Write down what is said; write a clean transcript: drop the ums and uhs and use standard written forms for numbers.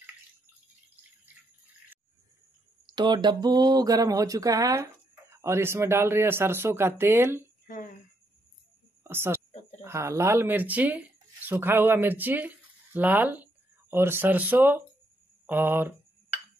तो डब्बू गरम हो चुका है और इसमें डाल रही है सरसों का तेल, हाँ, लाल मिर्ची, सूखा हुआ मिर्ची लाल, और सरसों और।